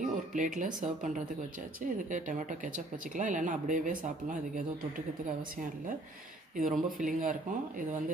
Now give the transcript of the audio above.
ஒரு பிளேட்டில் சர்வ் பண்ணுறதுக்கு வச்சாச்சு. இதுக்கு டொமேட்டோ கெச்சப் வச்சுக்கலாம், இல்லைன்னா அப்படியே சாப்பிட்லாம். இதுக்கு எதுவும் தொட்டுக்கிறதுக்கு அவசியம் இல்லை. இது ரொம்ப ஃபில்லிங்காக இருக்கும். இது வந்து.